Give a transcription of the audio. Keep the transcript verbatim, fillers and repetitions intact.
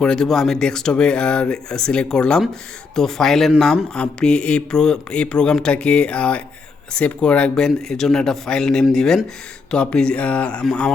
করে দেবো। আমি ডেস্কটপে সিলেক্ট করলাম। তো ফাইলের নাম, আপনি এই এই প্রোগ্রামটাকে সেভ করে রাখবেন, এর জন্য একটা ফাইল নেম দিবেন। তো আপনি আমার।